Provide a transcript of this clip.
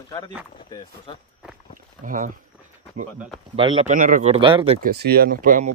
Cardio, te destroza. Ajá. Fatal. Vale la pena recordar de que si ya nos podemos.